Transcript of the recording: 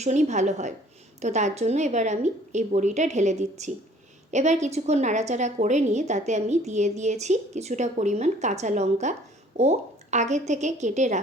ভীষণই ভালো হয়। তো তার জন্য এবার আমি এই বড়িটা ঢেলে দিচ্ছি। এবার কিছুক্ষণ নাড়াচাড়া করে নিয়ে তাতে আমি দিয়ে দিয়েছি কিছুটা পরিমাণ কাঁচা লঙ্কা ও আগে থেকে কেটে রাখা।